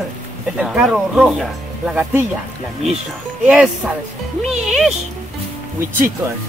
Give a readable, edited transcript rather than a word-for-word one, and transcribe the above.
El carro rojo. La gatilla. La misa. Esa es. Mis. Huichito es.